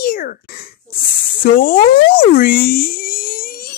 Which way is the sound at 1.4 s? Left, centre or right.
Left.